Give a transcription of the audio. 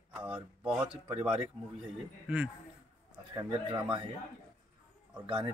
और बहुत ही पारिवारिक मूवी है ये, फैमिली ड्रामा है ये और गाने।